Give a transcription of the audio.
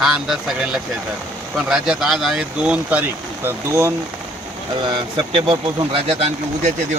हा अंदाज सगळ्यांना लक्षात यायचा. पण राज्यात आज आहे 2 तारीख, तर 2 सप्टेंबरपासून राज्यात आणखी उद्याच्या दिवस.